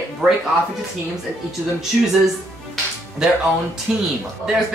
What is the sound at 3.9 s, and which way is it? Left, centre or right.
Speech, centre.